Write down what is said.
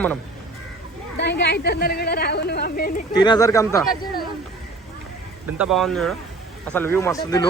మనం. దానికి 500 కూడా రావు, నువ్వు అమ్మేందుకు? 3000కి అంత. ఎంత బాగుంది చూడు అసలు, వ్యూ మస్తుంది.